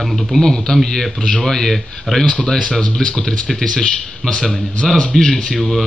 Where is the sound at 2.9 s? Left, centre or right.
Left.